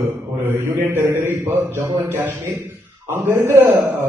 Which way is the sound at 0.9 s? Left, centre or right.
Right.